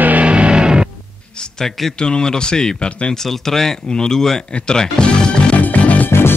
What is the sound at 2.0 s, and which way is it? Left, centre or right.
Speech, centre.